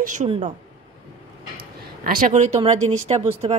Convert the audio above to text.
0। আশা করি তোমরা জিনিসটা বুঝতে পারছ।